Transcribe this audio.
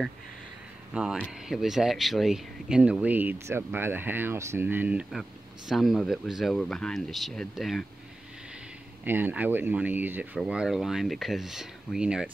It was actually in the weeds up by the house, and then up, some of it was over behind the shed there. And I wouldn't want to use it for waterline because, well, you know, it's